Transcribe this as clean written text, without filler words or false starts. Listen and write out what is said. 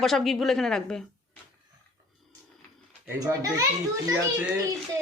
সব গিফটগুলো এখানে রাখবে। এইবার দেখি কি আছে।